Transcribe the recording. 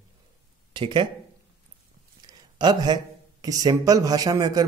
ठीक है। अब है कि सिंपल भाषा में अगर